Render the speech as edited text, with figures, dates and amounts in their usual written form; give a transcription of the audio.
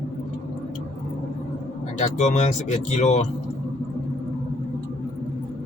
ห่างจากตัวเมือง 11 กิโล